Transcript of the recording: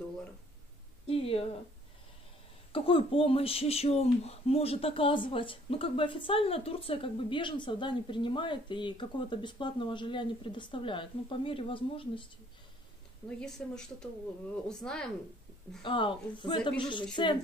Долларов. И какую помощь еще может оказывать? Ну, как бы официально Турция как бы беженцев, да, не принимает и какого-то бесплатного жилья не предоставляет. Ну, по мере возможностей. Но если мы что-то узнаем, В этом же в центре.